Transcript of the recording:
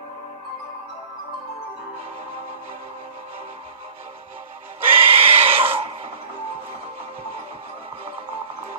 (no speech)